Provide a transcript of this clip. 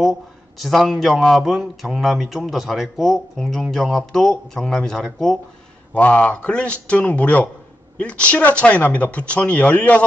지상경합은 경남이 좀 더 잘했고 공중경합도 경남이 잘했고, 와, 클린시트는 무려 1, 7회 차이 납니다. 부천이 16.